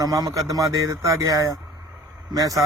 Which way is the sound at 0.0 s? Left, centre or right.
Right.